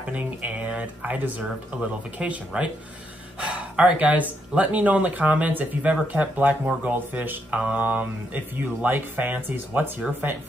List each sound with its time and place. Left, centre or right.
0.1 s speech: right